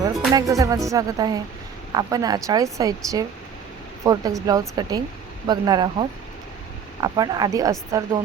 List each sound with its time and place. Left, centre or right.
0.3 s speech: centre